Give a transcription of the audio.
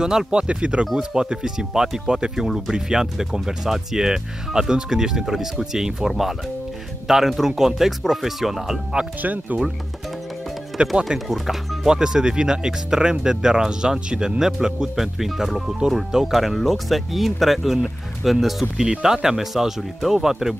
Poate fi drăguț, poate fi simpatic, poate fi un lubrifiant de conversație atunci când ești într-o discuție informală. Dar într-un context profesional, accentul te poate încurca, poate să devină extrem de deranjant și de neplăcut pentru interlocutorul tău, care în loc să intre în subtilitatea mesajului tău, va trebui